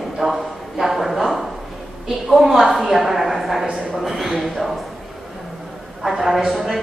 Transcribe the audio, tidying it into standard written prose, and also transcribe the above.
¿De acuerdo? ¿Y cómo hacía para alcanzar ese conocimiento? A través sobre